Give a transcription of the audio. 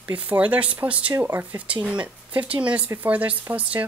before they're supposed to, or 15 minutes before they're supposed to.